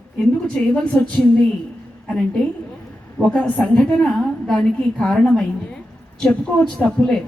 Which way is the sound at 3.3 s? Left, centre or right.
Centre.